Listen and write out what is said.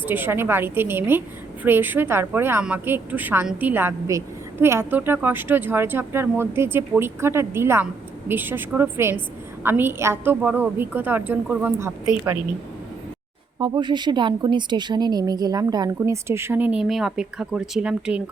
স্টেশনে বাড়িতে নেমে ফ্রেশ হয়ে তারপরে আমাকে একটু শান্তি লাগবে। তো এতটা কষ্ট ঝড়ঝাপটার মধ্যে যে পরীক্ষাটা দিলাম, বিশ্বাস করো ফ্রেন্ডস, আমি এত বড় অভিজ্ঞতা অর্জন করবো আমি ভাবতেই পারিনি। অবশেষে ডানকুনি স্টেশনে নেমে গেলাম। ডানকুনি স্টেশনে নেমে অপেক্ষা করছিলাম ট্রেন।